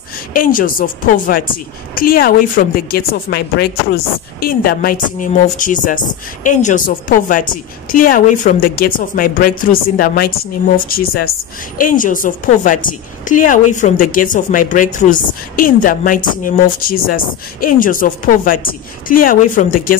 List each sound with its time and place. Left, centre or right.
0.3 s a woman's voice: left